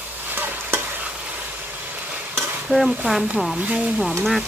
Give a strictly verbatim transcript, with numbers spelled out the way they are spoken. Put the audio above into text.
เพิ่มความหอมให้หอมมาก